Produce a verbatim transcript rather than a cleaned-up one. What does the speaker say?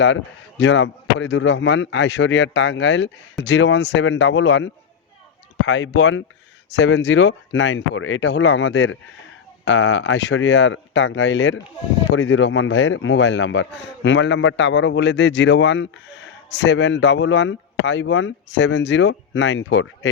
জনাব Faridur Rahman, আইশ্বরিয়া Tangail, zero one seven double one five one seven zero nine four. এটা হলো আমাদের আহ, আইশ্বরিয়ার টাঙ্গাইলের ফরিদুর রহমান ভাইয়ের mobile number. Mobile নাম্বারটা আবারও বলে দিই, zero one seven double one five one seven zero nine four.